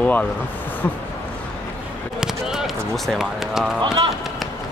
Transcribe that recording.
好啊，你唔好射埋嚟啦！